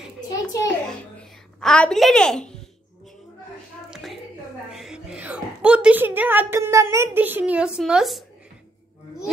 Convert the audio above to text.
Abileri. Bu düşünce hakkında ne düşünüyorsunuz?